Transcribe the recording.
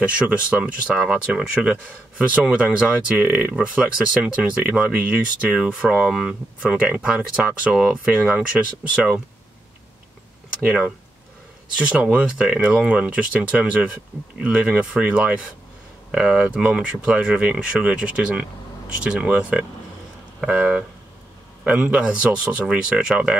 A sugar slump, just like I've had too much sugar. For someone with anxiety, it reflects the symptoms that you might be used to from getting panic attacks or feeling anxious. So, you know, it's just not worth it in the long run, just in terms of living a free life. The momentary pleasure of eating sugar just isn't worth it. And there's all sorts of research out there.